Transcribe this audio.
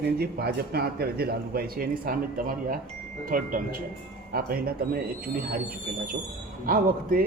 જે ભાજપના અત્યારે જે લાલુભાઈ છે એની સામે તમારી આ થર્ડ ટર્મ છે. આ પહેલાં તમે એકચ્યુઅલી હારી ચૂકેલા છો. આ વખતે.